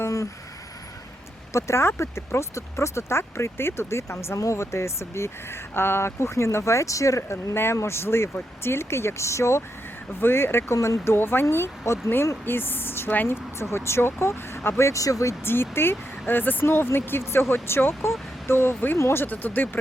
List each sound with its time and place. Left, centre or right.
1.5 s speech: left
7.5 s speech: left
10.2 s speech: left
12.5 s speech: left
15.4 s speech: left